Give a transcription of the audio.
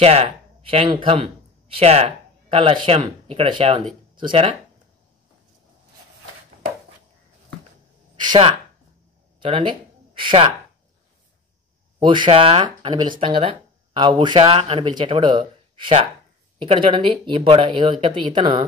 శ శంఖం, ష కలశం. ఇక్కడ ష ఉంది చూసారా? ష చూడండి, ష ఉషా అని పిలుస్తాం కదా, ఆ ఉషా అని పిలిచేటప్పుడు ష. ఇక్కడ చూడండి ఈ బొడ ఇతను.